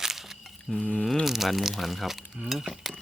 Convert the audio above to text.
หวานหมูหันครับ